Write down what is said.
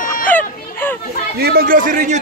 Yung ibang grocery nyo.